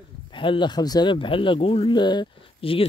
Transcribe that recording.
بحال 5000، بحال قول. جيت.